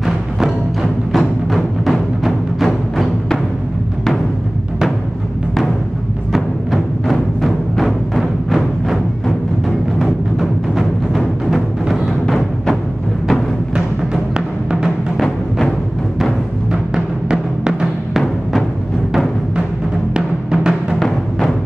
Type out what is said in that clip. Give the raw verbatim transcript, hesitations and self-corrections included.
(no speech)